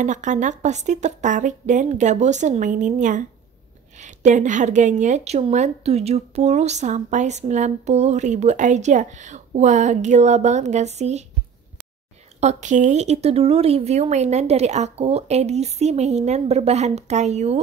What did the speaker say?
Anak-anak pasti tertarik dan gak bosen maininnya. Dan harganya cuma 70-90 ribu aja. Wah, gila banget gak sih? Oke, itu dulu review mainan dari aku, edisi mainan berbahan kayu.